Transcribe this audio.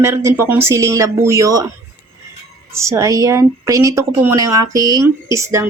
Meron din po akong siling labuyo. So, ayan. Prinito ko po muna yung aking isdang.